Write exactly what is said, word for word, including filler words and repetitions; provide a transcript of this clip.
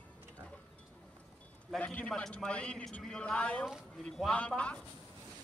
Lakini matumaini tuliyo nayo ni kwamba.